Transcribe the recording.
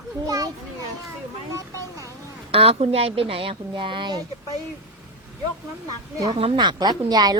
คุณยายไปไหนอ่ะ คุณยาย จะไป ยกน้ำหนักเนี่ย ยกน้ำหนักแล้วคุณยาย